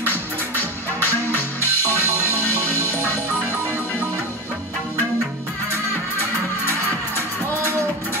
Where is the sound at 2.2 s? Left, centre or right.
Left.